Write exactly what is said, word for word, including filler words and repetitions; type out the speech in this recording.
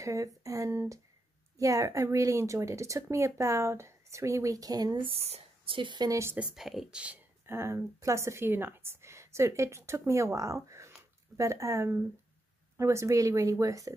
Curve, and yeah, I really enjoyed it. It took me about three weekends to finish this page, um, plus a few nights. So it took me a while, but um, it was really, really worth it.